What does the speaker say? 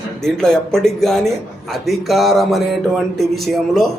దీంట్లో ఎప్పటికి కానీ అధికారం అనేటువంటి విషయంలో.